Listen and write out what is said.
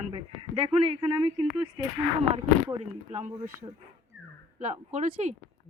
দেখুন এখানে আমি কিন্তু স্টেশনটা মার্কিং করিনি, প্লাম্ববেশ্বর করেছি।